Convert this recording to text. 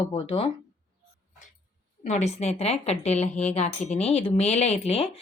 ನೋಡಿ ಸ್ನೇಹಿತರೆ, ಕಡ್ಡಿ ಎಲ್ಲ ಹೇಗೆ ಹಾಕಿದ್ದೀನಿ. ಇದು ಮೇಲೆ ಇರಲಿ.